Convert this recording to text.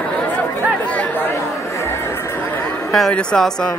Apparently just saw some